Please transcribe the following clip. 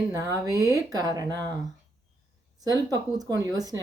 ನಾವೇ ಕಾರಣ. ಸ್ವಲ್ಪ ಕೂತ್ಕೊಂಡು ಯೋಚನೆ.